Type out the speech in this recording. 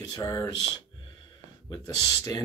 Guitars with the